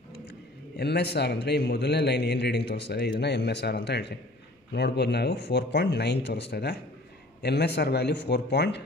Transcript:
MSR ಅಂದರೆ ಈ ಮೊದಲನೇ ಲೈನ್ ಏನು ರೀಡಿಂಗ್ ತೋರಿಸ್ತಾ ಇದೆ, ಇದನ್ನು MSR ಅಂತ ಹೇಳ್ತೀವಿ. ನೋಡ್ಬೋದು ನಾವು 4.9 ತೋರಿಸ್ತಾ ಇದೆ. MSR value 4.